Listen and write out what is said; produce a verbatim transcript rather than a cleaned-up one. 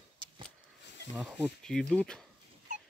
Находки идут.